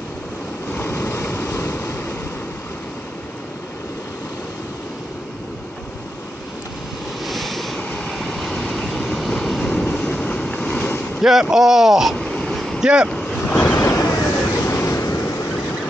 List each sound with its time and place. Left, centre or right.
0.8 s vehicle: left
7.2 s vehicle: centre
9.8 s vehicle: left
11.1 s speech: centre
12.2 s a sound: centre
12.8 s speech: centre
13.5 s vehicle: left
13.7 s waves: left
14.4 s vehicle: left